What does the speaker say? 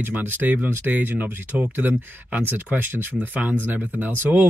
Amanda Staveley on stage, and obviously talked to them, answered questions from the fans and everything else. So all